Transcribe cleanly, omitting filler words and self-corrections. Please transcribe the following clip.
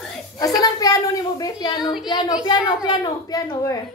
Asan ang piano ni mo, be? Piano, piano, piano, piano, piano, where?